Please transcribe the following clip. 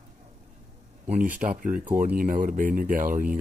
When you stop your recording, you know it'll be in your gallery and you